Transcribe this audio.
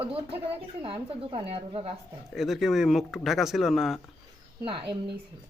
দূর থেকে দেখেছি না, আমি তো দোকানে আর ওরা রাস্তায়। এদেরকে মুখ টুক ঢাকা ছিল না? না, এমনিই ছিল।